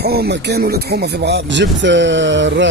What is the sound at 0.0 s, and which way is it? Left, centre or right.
Speech, right.